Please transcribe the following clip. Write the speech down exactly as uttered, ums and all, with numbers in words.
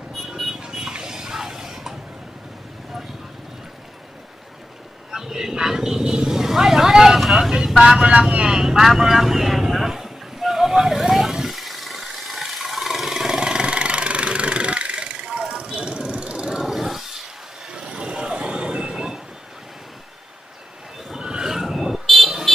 Nửa ký ba mươi lăm ngàn, ba mươi lăm ngàn nữa.